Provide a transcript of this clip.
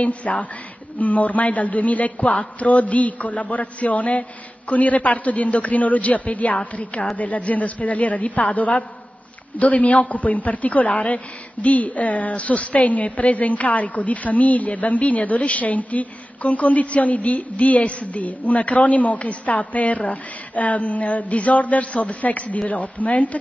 Ormai dal 2004 di collaborazione con il reparto di endocrinologia pediatrica dell'azienda ospedaliera di Padova, dove mi occupo in particolare di sostegno e presa in carico di famiglie, bambini e adolescenti con condizioni di DSD, un acronimo che sta per Disorders of Sex Development.